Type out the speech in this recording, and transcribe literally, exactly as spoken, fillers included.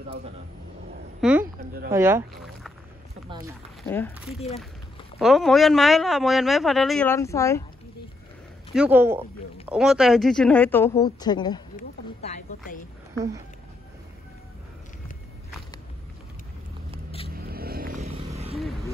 嗯，係啊，十萬啊？係啊。呢啲咧？哦，冇人買啦，冇人買，快啲呢爛晒。如果我哋係之前喺度好清嘅。如果咁大個地。嗯。